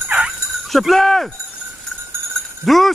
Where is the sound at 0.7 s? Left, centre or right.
Centre.